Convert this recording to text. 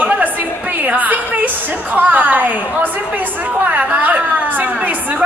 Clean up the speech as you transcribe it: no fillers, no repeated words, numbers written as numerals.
那个新币哈。新币10块。哦，新币10块啊！新币10块。